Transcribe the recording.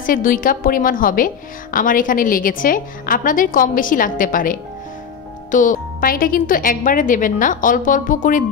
2 cup পরিমাণ হবে আমার এখানে লেগেছে, আপনাদের কম বেশি লাগতে পারে। তো পানিটা কিন্তু একবারে দেবেন না, অল্প অল্প করে।